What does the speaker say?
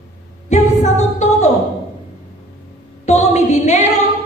Ya he usado todo. Todo mi dinero.